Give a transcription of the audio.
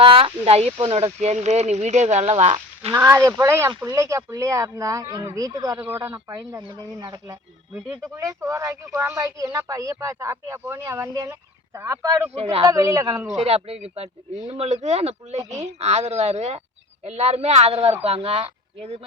இந்த ஐயப்பனோட சேர்ந்து நீ வீடியோ காலில் வா. நான் அதே போல் என் பிள்ளைக்கா பிள்ளையா இருந்தேன். எங்கள் வீட்டுக்காரர் கூட நான் பயந்து அந்த மாதிரி நடக்கல. வீட்டுக்குள்ளேயே சோறாக்கி குழம்பாக்கி என்னப்பா ஐயப்பா சாப்பிட்டியா போனியா வந்தேன்னு சாப்பாடு கொடுத்துட்டு தான் வெளியில கிளம்புவோம். சரி, அப்படியே நிப்பாட்டு. இன்னுமளுக்கு அந்த பிள்ளைக்கு ஆதரவாரு, எல்லாருமே ஆதரவாக இருப்பாங்க. எதுவுமே.